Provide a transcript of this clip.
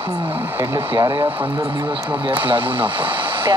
એટલે ત્યારે આ 15 દિવસનો ગેપ લાગુ ન પડે.